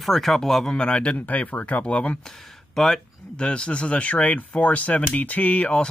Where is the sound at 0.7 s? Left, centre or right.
Left.